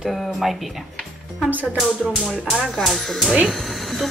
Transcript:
mai bine. Am să dau drumul aragazului.